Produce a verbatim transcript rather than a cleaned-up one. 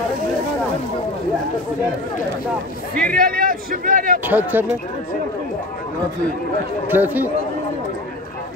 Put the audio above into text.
شحال الثمن؟ ثلاثين.